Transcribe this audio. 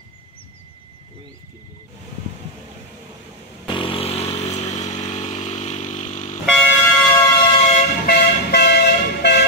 (no speech)